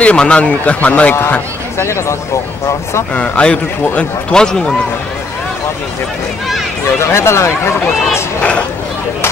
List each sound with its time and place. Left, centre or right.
0.0 s a man's voice: centre
1.8 s speech: left
3.2 s a man's voice: centre
7.0 s speech: left
8.4 s a man's voice: centre